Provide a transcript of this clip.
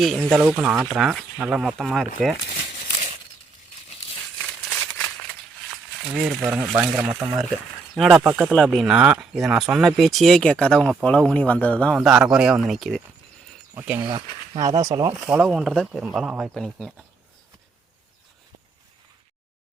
இந்த அளவுக்கு நான் ஆட்டுறேன், நல்லா மொத்தமாக இருக்குது. வேர் பாருங்கள், பயங்கர மொத்தமாக இருக்குது. என்னடா பக்கத்தில் அப்படின்னா, இதை நான் சொன்ன பேச்சையே கேட்காத உங்கள் பொல ஊனி வந்தது தான் வந்து அரைக்குறையாக வந்து நிற்கிது. ஓகேங்களா? நான் அதான் சொல்லுவேன், பொல ஊன்றதை பெரும்பாலும் அவாய்ட் பண்ணிக்கோங்க.